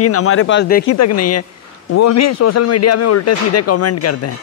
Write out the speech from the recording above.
हमारे पास देखी तक नहीं है, वो भी सोशल मीडिया में उल्टे सीधे कमेंट करते हैं।